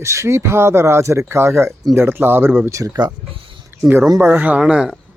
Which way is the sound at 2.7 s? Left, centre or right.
Right.